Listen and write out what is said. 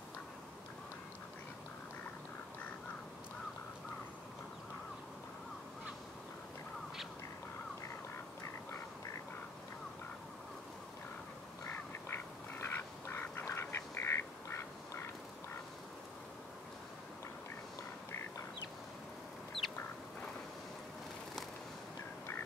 (no speech)